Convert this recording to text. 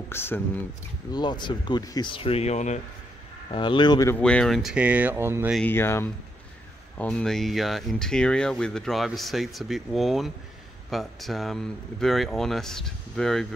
And lots of good history on it. A little bit of wear and tear on the interior with the driver's seats a bit worn, but very honest, very,